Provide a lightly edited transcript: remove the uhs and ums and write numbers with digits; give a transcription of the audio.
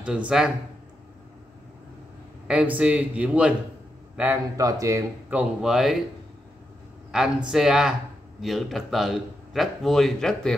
Trường Sang, MC Diễm Quỳnh đang trò chuyện cùng với anh CA giữ trật tự, rất vui, rất tuyệt.